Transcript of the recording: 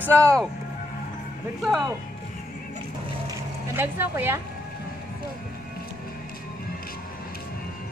Dagsaw! Dagsaw! Nadagsaw, kuya?